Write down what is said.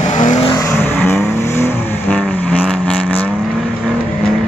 (no speech)